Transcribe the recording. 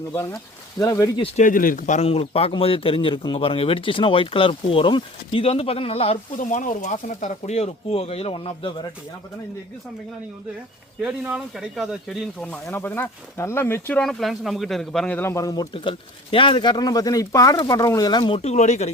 இங்கே பாருங்கள், இதெல்லாம் வெடிக்க ஸ்டேஜில் இருக்குது பாருங்கள். உங்களுக்கு பார்க்கும்போதே தெரிஞ்சிருக்குங்க பாருங்கள். வெடிச்சிச்சுன்னா ஒயிட் கலர் பூ வரும். இது வந்து பார்த்தீங்கன்னா நல்லா அற்புதமான ஒரு வாசனை தரக்கூடிய ஒரு பூ வகையில் one of the variety. ஏன்னா பார்த்தீங்கன்னா இந்த எக்கு சம்பங்கிலாம் நீங்கள் வந்து தேடினாலும் கிடைக்காத செடின்னு சொல்லலாம். ஏன்னா பார்த்தீங்கன்னா நல்ல மெச்சூரான பிளான்ஸ் நம்மகிட்ட இருக்குது பாருங்கள். இதெல்லாம் பாருங்கள் மொட்டுக்கள். ஏன் அது காட்டுறேன்னு பார்த்தீங்கன்னா இப்போ ஆர்டர் பண்ணுறவங்களுக்கு எல்லாம் மொட்டுகளோடய கிடைக்கும்.